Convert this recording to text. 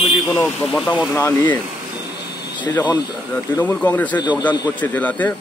কমিটির কোনো মতামত না নিয়ে সে যখন তৃণমূল কংগ্রেসে যোগদান করছে জেলাতে।